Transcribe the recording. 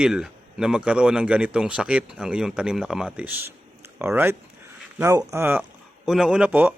Na magkaroon ng ganitong sakit ang iyong tanim na kamatis. Alright? Now, unang-una po,